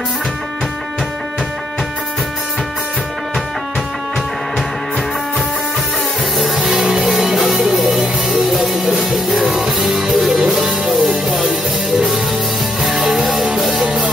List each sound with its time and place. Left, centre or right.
6.3 s music: centre
6.6 s music: centre
12.8 s music: centre